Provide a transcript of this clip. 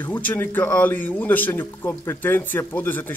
Učenika, ali i unošenju kompetencija poduzetništva.